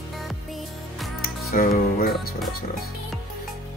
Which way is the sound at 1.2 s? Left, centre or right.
Left.